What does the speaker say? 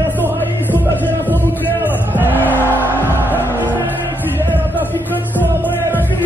Geração raiz contra a geração Nutella. Era diferente, era traficante, sua mãe era criança.